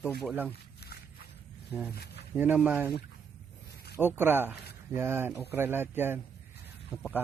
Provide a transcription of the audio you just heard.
Tubo lang. Yan. Yun naman, okra. Yan, okra lahat yan. Napaka